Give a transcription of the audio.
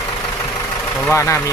ผมว่าน่ามี